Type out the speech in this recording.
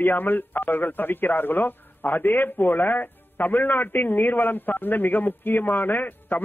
முடியாமல் அவர்கள் தவிக்கிறார்களோ, அதே போல தமிழ்நாட்டின் நீர்வளம் சார்ந்த மிக முக்கியமான